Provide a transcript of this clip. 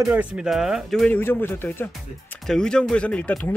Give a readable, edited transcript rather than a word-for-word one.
들어가겠습니다. 저 의원님 의정부에서 했죠? 네. 자, 의정부에서는 일단 동네.